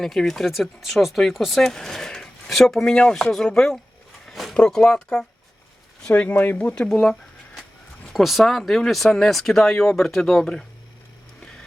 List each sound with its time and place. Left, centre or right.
0.0 s speech: centre
4.3 s a sound: centre
4.5 s speech: centre
6.2 s speech: left
6.6 s speech: centre
6.9 s a sound: centre
8.1 s speech: centre